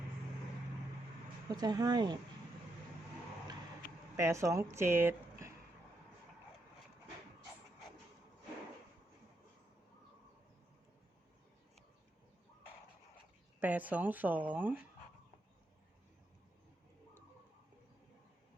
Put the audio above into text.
ก็จะให้ 827 822